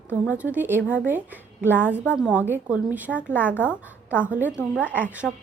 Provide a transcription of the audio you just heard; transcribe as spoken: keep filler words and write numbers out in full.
তোমরা যদি এভাবে গ্লাস বা মগে কলমি শাক লাগাও, তাহলে তোমরা এক সপ্তাহ।